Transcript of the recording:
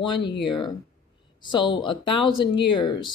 1 year. So 1,000 years.